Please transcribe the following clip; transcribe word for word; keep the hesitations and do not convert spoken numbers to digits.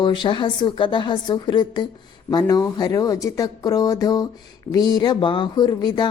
సుఖదః Suhrit మనోహరో జితక్రోధో వీరబాహుర్విదా.